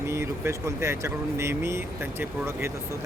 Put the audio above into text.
मी रुपेश कोलते याच्याकडून नेहमी त्यांचे प्रोडक्ट घेत असतो.